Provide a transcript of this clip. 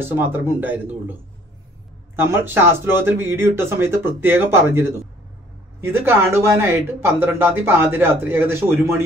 മാത്രമേ ഉണ്ടായിരുന്നുള്ളൂ. നമ്മൾ ശാസ്ത്രലോകത്തിൽ വീഡിയോ ഇട്ട സമയത്ത് പ്രത്യേകം പറഞ്ഞിരുന്നു, ഇത് കാണുവാനായിട്ട് 12-ാം തീയതി പാതിരാത്രി ഏകദേശം 1 മണി.